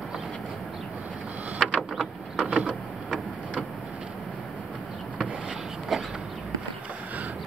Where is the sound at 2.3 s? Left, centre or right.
Centre.